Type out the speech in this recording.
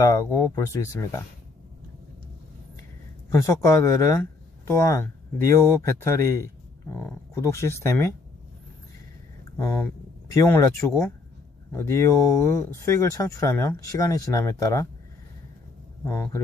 고 볼 수 있습니다. 분석가들은 또한 니오의 배터리 구독 시스템이 비용을 낮추고 니오의 수익을 창출하며 시간이 지남에 따라.